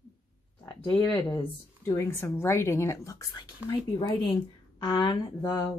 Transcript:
That David is doing some writing, and it looks like he might be writing on the